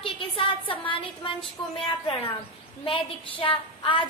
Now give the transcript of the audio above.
के साथ सम्मानित मंच को मेरा प्रणाम। मैं दीक्षा आज।